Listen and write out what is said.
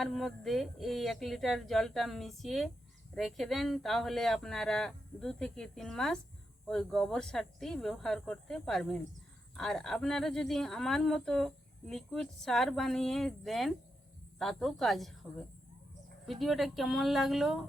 মধ্যে এই 1 লিটার জলটা মিশিয়ে রেখে দেন, তাহলে আপনারা 2 থেকে 3 মাস ওই গোবর সারটি ব্যবহার করতে পারবেন। আর আপনারা যদি আমার মতো লিকুইড সার বানিয়ে দেন, তাতেও কাজ হবে। ভিডিওটা কেমন লাগলো?